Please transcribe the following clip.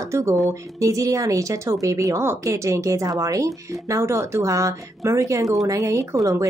သူ့ကိုမြေကြီးတွေကနေရက်ထုတ်ပေးပြီးတော့ကယ်တင်ခဲ့ကြပါတယ်။နောက်တော့သူဟာအမေရိကန်ကိုနိုင်ငံရေးခိုလှုံခွင့်